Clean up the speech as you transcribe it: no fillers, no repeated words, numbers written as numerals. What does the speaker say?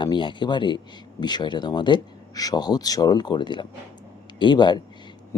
আমি একেবারে বিষয়টা তোমাদের সহজ সরল করে দিলাম। এইবার।